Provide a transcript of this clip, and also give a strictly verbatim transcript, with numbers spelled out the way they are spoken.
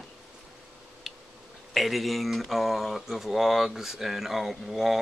Editing uh, the vlogs and uh,